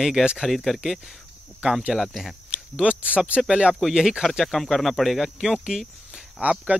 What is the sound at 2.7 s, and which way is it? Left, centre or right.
Speech, right.